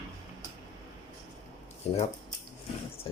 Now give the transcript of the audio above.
เห็นไหมครับ